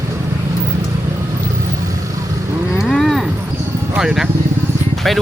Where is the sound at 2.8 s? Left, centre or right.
Centre.